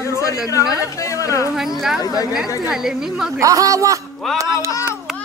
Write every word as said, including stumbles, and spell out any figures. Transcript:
आमचं लग्न, रोहनला बघण्यात झाले मी मग्न. आहा वा.